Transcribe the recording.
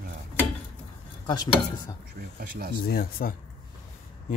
بقاش معكسها. شوية مبقاش لاصق. مزيان صافي.